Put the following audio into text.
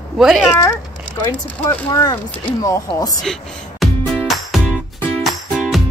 What? We are going to put worms in mole holes.